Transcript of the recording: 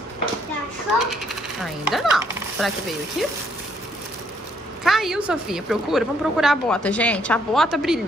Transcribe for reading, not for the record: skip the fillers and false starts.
Já achou? Ainda não. Será que veio aqui? Caiu, Sofia. Procura. Vamos procurar a bota, gente. A bota brilhou.